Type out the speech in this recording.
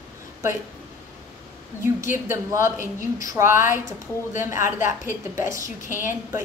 But you give them love and you try to pull them out of that pit the best you can, but